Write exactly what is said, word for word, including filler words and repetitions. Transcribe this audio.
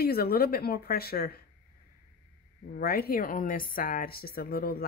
Use a little bit more pressure right here on this side. It's just a little light.